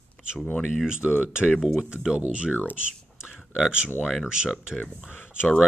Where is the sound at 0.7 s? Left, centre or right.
Centre.